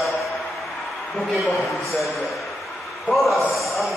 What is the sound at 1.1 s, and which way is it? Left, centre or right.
A man's voice, centre.